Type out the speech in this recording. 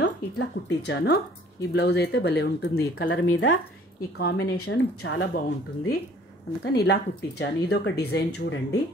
ఇట్లా కుట్టించాను. ఈ బ్లౌజ్ అయితే భలే ఉంటుంది, ఈ కలర్ మీద ఈ కాంబినేషన్ చాలా బాగుంటుంది, అందుకని ఇలా కుట్టించాను. ఇదొక డిజైన్ చూడండి.